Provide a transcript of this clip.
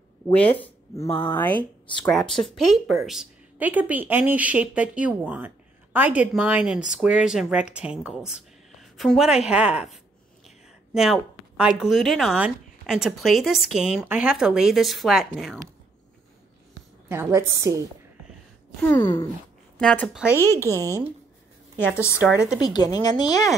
with my scraps of papers. They could be any shape that you want. I did mine in squares and rectangles from what I have. Now, I glued it on, and to play this game, I have to lay this flat now. Now, let's see. Now, to play a game, you have to start at the beginning and the end.